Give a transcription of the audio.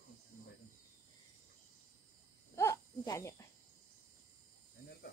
जाने।